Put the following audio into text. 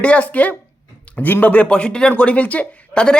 আজকে Zimbabwe 65 run করে ফেলছে। তাদের।